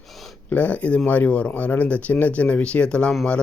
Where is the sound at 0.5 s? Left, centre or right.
Left.